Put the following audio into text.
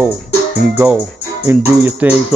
And go and do your things.